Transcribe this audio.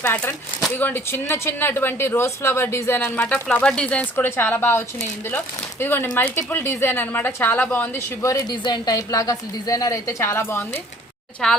Pattern. ఇదిగోండి, చిన్న చిన్నటువంటి rose flower design అనమాట. ఫ్లవర్ డిజైన్స్ కూడా చాలా బాగా వచ్చినాయి ఇందులో. ఇదిగోండి, మల్టిపుల్ డిజైన్ అనమాట. చాలా బాగుంది. Shibori design type లాగా అసలు డిజైనర్ అయితే చాలా బాగుంది. చాలా.